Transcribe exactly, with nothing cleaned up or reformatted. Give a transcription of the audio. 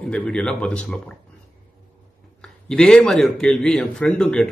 இந்த வீடியோவில் பதில் சொல்ல போகிறோம். இதே மாதிரி ஒரு கேள்வி என் ஃப்ரெண்டும் கேட்டு.